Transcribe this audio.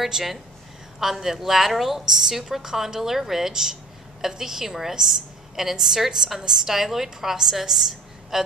Origin on the lateral supracondylar ridge of the humerus and inserts on the styloid process of